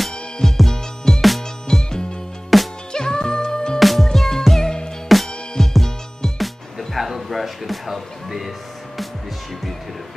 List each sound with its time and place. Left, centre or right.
0.5 s music: centre
1.9 s music: centre
2.5 s music: centre
2.9 s music: centre
3.8 s music: centre